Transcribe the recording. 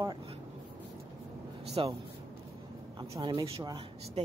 So I'm trying to make sure I stay.